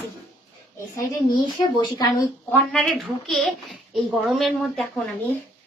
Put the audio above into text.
এই সাইডে নিয়ে এসে বসি, কারণ ওই কর্নারে ঢুকে এই গরমের মধ্যে এখন আমি।